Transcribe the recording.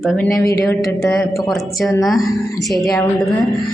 ഇപ്പോൾ പിന്നെ വീഡിയോ ഇട്ടിട്ട് ഇപ്പോൾ കുറച്ചൊന്ന് ശരിയാവേണ്ടത്.